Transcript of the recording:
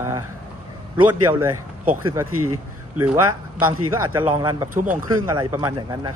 รวดเดียวเลย 60 นาที หรือว่าบางทีก็อาจจะ long run แบบชั่วโมงครึ่งอะไรประมาณอย่างนั้นนะ